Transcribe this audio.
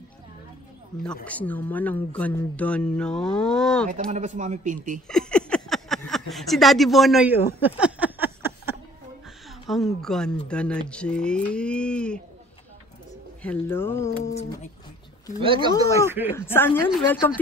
Naks naman, ang ganda na. Nakita mo na ba si Mami Pinty? Si Daddy Bonoy, oh. Ang ganda na, Jay. Hello. Welcome to my crib. Saan yan? Welcome to